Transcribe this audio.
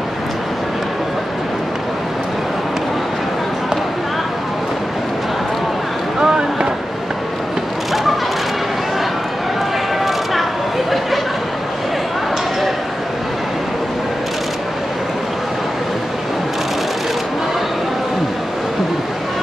아, 힘들어.